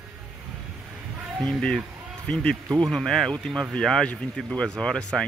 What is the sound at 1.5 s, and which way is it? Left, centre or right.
Speech, centre.